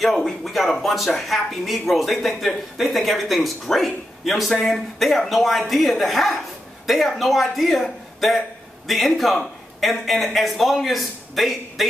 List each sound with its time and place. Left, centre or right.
0.0 s speech: centre